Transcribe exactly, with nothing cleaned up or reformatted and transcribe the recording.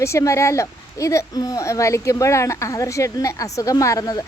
ആവശ്യം വരാമല്ലോ. ഇത് വലിക്കുമ്പോഴാണ് ആദർശേട്ടന് അസുഖം മാറുന്നത്.